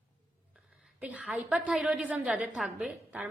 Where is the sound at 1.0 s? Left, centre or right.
Right.